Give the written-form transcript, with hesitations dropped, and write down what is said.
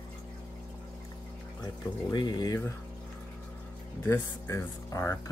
I believe this is our